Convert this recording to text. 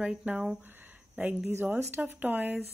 Right now, like these all stuffed toys.